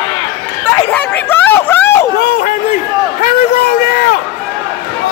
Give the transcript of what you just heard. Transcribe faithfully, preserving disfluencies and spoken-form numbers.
Mate, Henry, roll, roll! Roll, Henry! Henry, roll now!